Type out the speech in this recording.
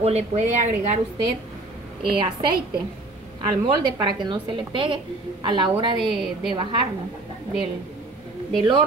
O le puede agregar usted aceite al molde para que no se le pegue a la hora de bajarlo del horno.